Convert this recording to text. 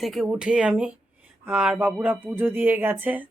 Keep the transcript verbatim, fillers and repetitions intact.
থেকে উঠেই আমি, আর বাবুরা পুজো দিয়ে গেছে।